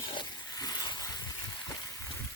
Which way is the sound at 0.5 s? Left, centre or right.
Left.